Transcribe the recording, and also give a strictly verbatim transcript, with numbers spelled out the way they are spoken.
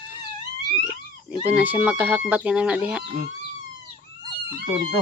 Di po na siya makahakbat kana na diha. Dito, dito.